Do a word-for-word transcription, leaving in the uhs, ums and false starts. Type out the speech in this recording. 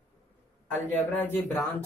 Algebra is a branch.